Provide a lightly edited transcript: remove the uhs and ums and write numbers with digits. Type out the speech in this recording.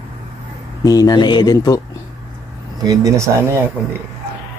Ni Nanay Eden po. Pwede na sana yan, kundi.